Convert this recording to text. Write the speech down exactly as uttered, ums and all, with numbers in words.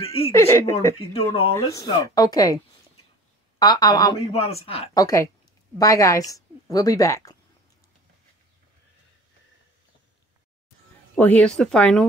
To eat, she want to be doing all this stuff. Okay. I, I, I want to eat while it's hot. Okay. Bye, guys. We'll be back. Well, here's the final.